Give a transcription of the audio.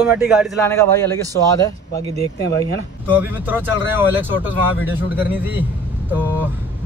Automatic गाड़ी चलाने का भाई अलग ही स्वाद है, बाकी देखते हैं भाई, है ना। तो अभी मित्रों चल रहे हैं OLX autos, वहाँ वीडियो शूट करनी थी तो।